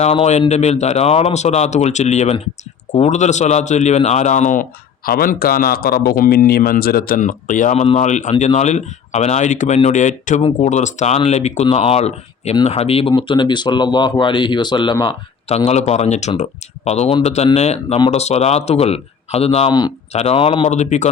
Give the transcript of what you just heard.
ആരാണോ എന്റെ മേൽ ധാരാളം സ്വലാത്തുകൾ ചൊല്ലിയവൻ, കൂടുതൽ സ്വലാത്ത് ചൊല്ലിയവൻ ആരാണോ അവൻ കാന അഖറബഹും മിന്നി മൻസിലത്തൻ, ഖിയാമന്നാളിൽ അന്ത്യനാളിൽ അവനായിരിക്കും എന്നോട് ഏറ്റവും കൂടുതൽ സ്ഥാനം ലഭിക്കുന്ന ആൾ എന്ന് ഹബീബ് മുത്തുനബി സ്വല്ലല്ലാഹു അലൈഹി വസല്ലമ തങ്ങൾ പറഞ്ഞിട്ടുണ്ട്. അപ്പം അതുകൊണ്ട് തന്നെ നമ്മുടെ സ്വലാത്തുകൾ അത് നാം ധാരാളം വർദ്ധിപ്പിക്കണം.